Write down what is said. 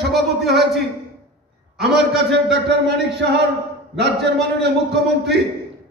সভাপতি হয়েছি। আমার কাছে ডাক্তার মানিক সাহার, রাজ্যের মাননীয় মুখ্যমন্ত্রী,